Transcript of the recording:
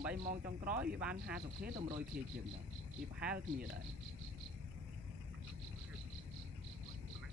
8ម៉ោងចុងក្រោយវាបាន 50K ទៅ 100K ជាងដែរវាប្រហែលគ្នាដែរ។